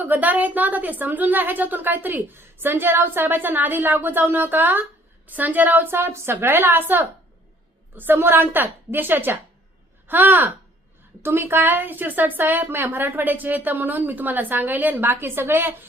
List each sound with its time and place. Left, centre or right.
0.0 s a woman's voice: right